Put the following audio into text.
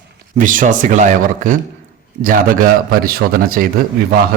വിശ്വാസികളായവർക്ക് ജാതക പരിശോധന ചെയ്ത് വിവാഹ.